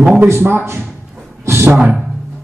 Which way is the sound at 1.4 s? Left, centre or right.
Right.